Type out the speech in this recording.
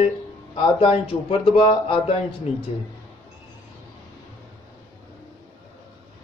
आधा इंच ऊपर दबा, आधा इंच नीचे।